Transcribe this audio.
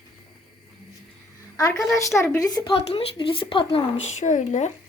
Arkadaşlar, birisi patlamış, birisi patlamamış. Şöyle.